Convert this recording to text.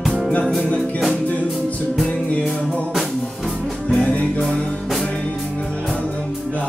Nothing I can do to bring you home. Daddy gonna bring a lullaby.